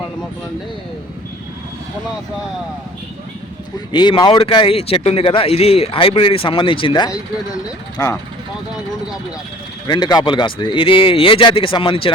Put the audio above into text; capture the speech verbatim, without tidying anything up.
వాళ్ళ మొక్కలండి పునాస. ఈ మామిడికాయ చెట్టు ఉంది కదా, ఇది హైబ్రిడ్కి సంబంధించిందా? హైబ్రిడ్ అండి. ఆ, సంవత్సరానికి రెండు కాపులు కాదు. రెండు కాపులు కాస్తుంది. ఇది ఏ జాతికి సంబంధించిన?